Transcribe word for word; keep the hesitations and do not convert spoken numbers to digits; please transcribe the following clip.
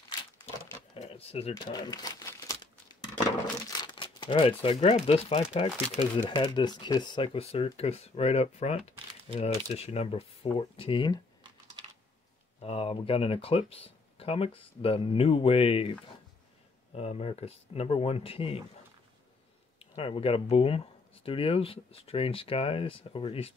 All right, scissor time. All right, so I grabbed this five pack because it had this Kiss Psycho Circus right up front. Even though that's issue number fourteen. Uh, we got an Eclipse Comics, the New Wave, uh, America's number one team. All right, we got a Boom Studios, Strange Skies over East